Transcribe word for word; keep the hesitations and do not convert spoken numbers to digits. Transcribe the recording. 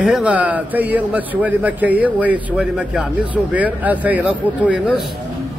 هي تاي ما تسوالي ما كاين وي تسوالي ما كاع عمي زبير اثاي la photo ينص.